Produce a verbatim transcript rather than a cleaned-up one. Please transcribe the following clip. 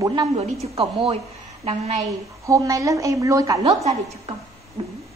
Bốn năm đứa đi trực cổng thôi. Đằng này hôm nay lớp em lôi cả lớp ra để trực cổng. Đứng.